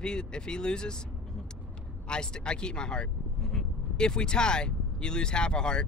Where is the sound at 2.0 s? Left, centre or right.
Centre.